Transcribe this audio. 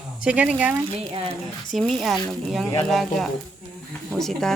Si ganing gana? Mian. Si Mian ug iyang alaga. O si.